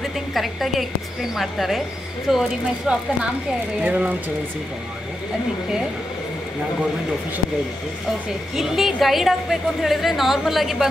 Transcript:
Everything ಕರೆಕ್ಟಾಗಿ explain ಮಾಡ್ತಾರೆ. So ನಿಮ್ಮ ಹೆಸರು, आपका नाम क्या है भैया? मेरा नाम चरण सिंह पवार है। ठीक है। यहाँ government official guide है। ಓಕೆ, ಇಲ್ಲಿ ಗೈಡ್ ಆಗಬೇಕು ಅಂತ ಹೇಳಿದ್ರೆ ನಾರ್ಮಲ್ ಆಗಿ.